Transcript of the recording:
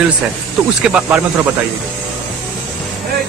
है, तो उसके बारे में थोड़ा बताइएगा।